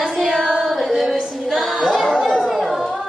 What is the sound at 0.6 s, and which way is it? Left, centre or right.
Female singing, centre.